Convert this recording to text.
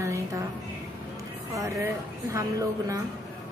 नहीं था। और हम लोग ना।